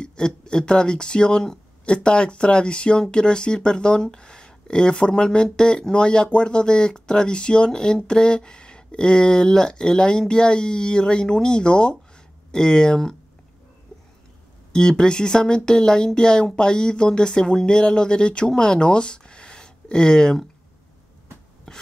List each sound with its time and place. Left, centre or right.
0.0 s speech: centre
14.7 s speech: centre